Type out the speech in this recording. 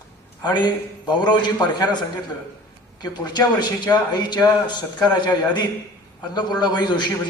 आणि बाबुरावजी पारख्यांना सांगितलं की पुढच्या वर्षीच्या आईच्या सत्काराच्या यादीत अन्नपूर्णाबाई जोशी म्हणजे.